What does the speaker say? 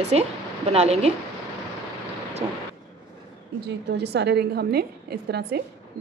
से बना लेंगे। जी तो ये सारे रिंग हमने इस तरह से।